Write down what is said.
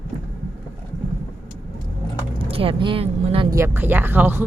แคบแฮง มื้อนั้นเหยียบขยะเขา